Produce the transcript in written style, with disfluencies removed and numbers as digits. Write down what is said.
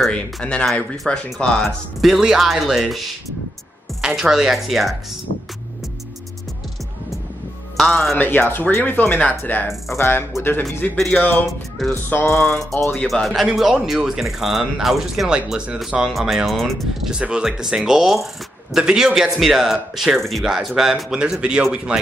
And then I refresh in class. Billie Eilish and Charli XCX. Yeah, so we're gonna be filming that today, okay? There's a music video, there's a song, all the above. I mean, we all knew it was gonna come. I was just gonna like listen to the song on my own, just if it was like the single. The video gets me to share it with you guys, okay? When there's a video, we can like